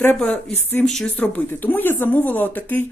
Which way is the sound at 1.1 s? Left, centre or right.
Left.